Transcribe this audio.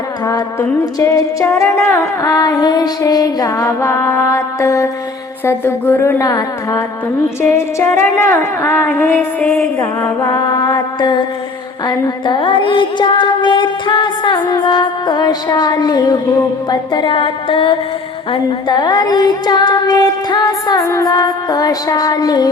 तुमचे चरण आहे शेगावात. सद्गुरुनाथा तुमचे चरण आहे शेगावात. अंतरीच्या व्यथा सांगा कशा लिहू पत्रात. अंतरीच्या व्यथा सांगा कशा.